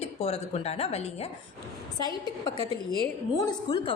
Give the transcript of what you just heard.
போகிறதுக்கு உண்டான வழிங்க. சைட்டுக்கு பக்கத்துலேயே 3 ஸ்கூல்.